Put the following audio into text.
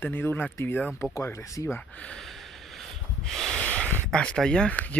Tenido una actividad un poco agresiva. Hasta allá.